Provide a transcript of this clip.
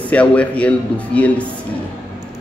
Essa é a URL do VLC.